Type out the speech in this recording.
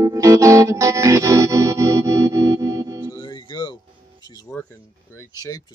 So there you go. She's working great shape.